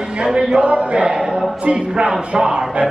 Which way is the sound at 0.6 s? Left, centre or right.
Right.